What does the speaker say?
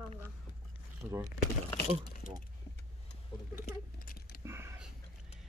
Được rồi.